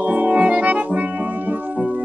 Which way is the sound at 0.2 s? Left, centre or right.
Right.